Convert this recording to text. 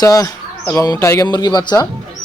এবং টাইগার মুরগি বাচ্চা।